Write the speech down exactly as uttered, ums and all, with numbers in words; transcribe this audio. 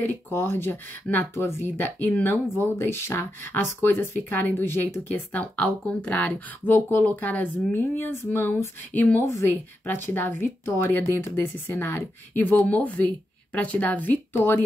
Misericórdia na tua vida e não vou deixar as coisas ficarem do jeito que estão, ao contrário, vou colocar as minhas mãos e mover para te dar vitória dentro desse cenário, e vou mover para te dar vitória.